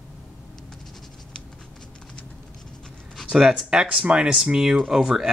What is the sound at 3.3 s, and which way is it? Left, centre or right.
Speech, centre.